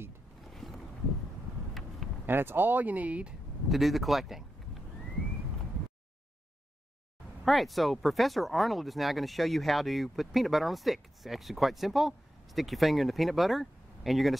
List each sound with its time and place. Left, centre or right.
0.4 s boat: centre
1.7 s a sound: centre
2.2 s speech: right
3.6 s speech: centre
7.4 s speech: centre